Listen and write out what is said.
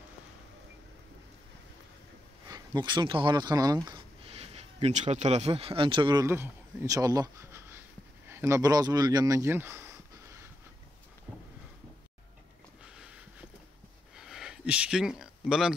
Bu qism tahoratxonaning kunchiqar tarafi ancha urildi. Inshaalloh yana biroz urilgandan keyin eshikning baland.